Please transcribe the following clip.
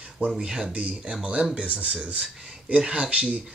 When we had the MLM businesses, it actually